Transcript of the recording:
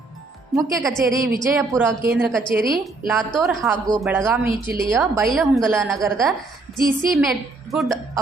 ಮುಖ್ಯ ಕಚೇರಿ ವಿಜಯಪುರ, ಕೇಂದ್ರ ಕಚೇರಿ ಲಾತೂರ್ ಹಾಗೂ ಬೆಳಗಾವಿ ಜಿಲ್ಲೆಯ ಬೈಲಹೊಂಗಲ ನಗರದ ಜಿಸಿ ಮೆಟ್ಗುಡ್.